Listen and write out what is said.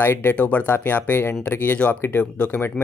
Right date of birth आप यहाँ पे एंटर कीजिए जो आपके डॉक्यूमेंट में।